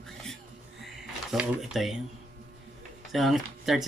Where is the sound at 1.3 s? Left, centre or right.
Centre.